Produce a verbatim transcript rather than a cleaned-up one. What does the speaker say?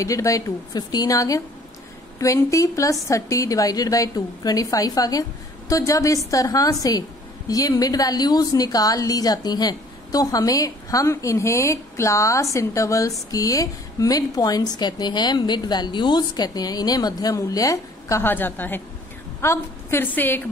Divided by two fifteen आ गया, twenty plus thirty divided by two twenty five आ गया। तो जब इस तरह से ये मिड वैल्यूज निकाल ली जाती हैं तो हमें हम इन्हें क्लास इंटरवल्स के मिड पॉइंट्स कहते हैं, मिड वैल्यूज कहते हैं, इन्हें मध्य मूल्य कहा जाता है। अब फिर से एक।